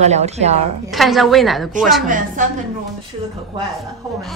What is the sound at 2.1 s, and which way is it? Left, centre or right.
Speech, right.